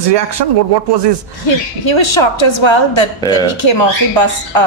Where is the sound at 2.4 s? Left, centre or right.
Left.